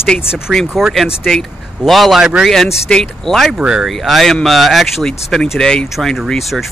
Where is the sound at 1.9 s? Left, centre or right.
Centre.